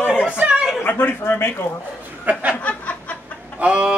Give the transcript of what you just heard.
I'm ready for my makeover.